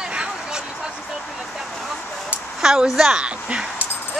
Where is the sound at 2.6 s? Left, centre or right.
Centre.